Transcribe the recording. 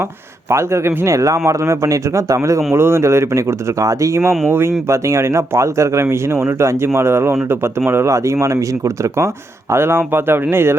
பால் கறக்கிற machine எல்லா மாடலுமே பண்ணிகிட்ருக்கோம். தமிழகம் முழுவதும் டெலிவரி பண்ணி கொடுத்துட்ருக்கோம். அதிகமாக மூவிங் பார்த்தீங்க அப்படின்னா பால் கறக்கிற மிஷின் 1 to 5 மாடு வரலாம், 1 to 10 மாடு வரலாம் அதிகமான மிஷின் கொடுத்துருக்கோம். அதெல்லாம் பார்த்தோம் அப்படின்னா இதெல்லாம்.